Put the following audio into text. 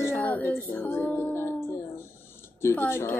This whole Dude, the podcast.